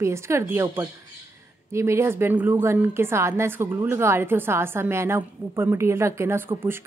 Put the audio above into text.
Paste कर दिया ऊपर। ये मेरे husband glue gun के साथ ना इसको ग्लू लगा रहे थे और साथ साथ मैं ना ऊपर मटेरियल रख के ना उसको पुश।